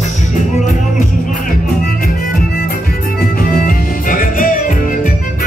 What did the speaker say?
Segura, gaúcho João. Valeu!